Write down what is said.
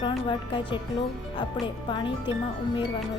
3 વાટકા જેટલો આપણે પાણી તેમાં ઉમેરવાનો.